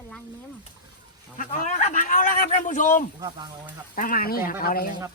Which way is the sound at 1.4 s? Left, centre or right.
Left.